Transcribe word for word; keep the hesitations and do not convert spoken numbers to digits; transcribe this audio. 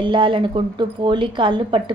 వెళ్ళాలనుకుంటూ పోలి కాళ్ళు పట్టు.